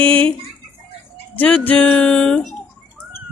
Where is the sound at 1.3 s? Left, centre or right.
Left.